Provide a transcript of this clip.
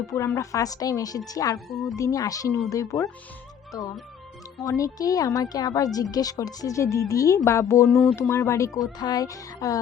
আমরা first time এসেছি, আর কোনো দিনই আসিনি উদয়পুর। তো অনেকেই আমাকে আবার জিজ্ঞেস করছে যে দিদি বা বনু তোমার বাড়ি কোথায়?